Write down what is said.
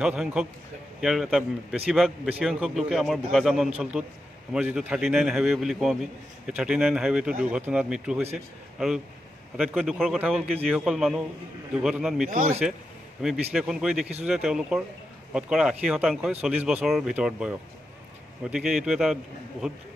বৃহৎ সংখ্যক, ইয়াৰ এটা বেছি সংখ্যক লোকে আমাৰ বোকাজান অঞ্চলটোত, আমাৰ যিটো 39 হাইৱে বুলি কওঁ আমি, সেই 39 হাইৱেটো দুৰ্ঘটনাত মৃত্যু হৈছে। আৰু আটাইতকৈ দুখৰ কথা হ'ল কি, যিসকল মানুহ দুৰ্ঘটনাত মৃত্যু হৈছে, আমি বিশ্লেষণ কৰি দেখিছোঁ যে তেওঁলোকৰ শতকৰা 80%ই 40 বছৰৰ ভিতৰত বয়স। গতিকে এইটো এটা বহুত।